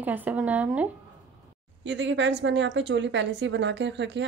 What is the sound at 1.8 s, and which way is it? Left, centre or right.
A woman's voice, right.